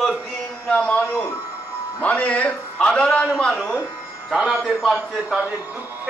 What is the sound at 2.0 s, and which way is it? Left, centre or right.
A man's voice, centre.